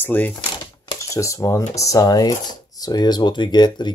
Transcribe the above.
It's just one side. So here's what we get.